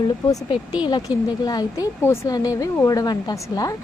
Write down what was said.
పూస పెట్టి ఇలా కిందకి లాగితే పూసలు అనేవి ఊడవంట అసలు.